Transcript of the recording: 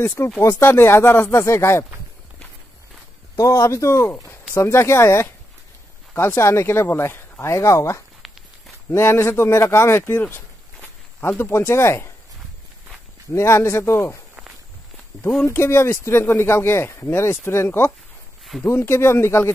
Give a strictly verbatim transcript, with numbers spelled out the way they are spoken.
School पहुंचता नहीं, आधा रास्ता से गायब। तो अभी तो समझा के आया है, कल से आने के लिए बोला है, आएगा होगा। नहीं आने से तो मेरा काम है, फिर हम तो पहुंचेगा है। नहीं आने से तो ढूंढ के भी अब स्टूडेंट को निकाल के, मेरे स्टूडेंट को ढूंढ के भी हम निकाल के।